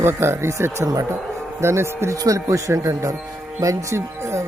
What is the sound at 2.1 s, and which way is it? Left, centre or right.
Speech, right.